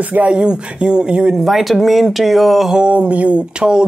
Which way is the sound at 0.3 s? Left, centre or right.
Right.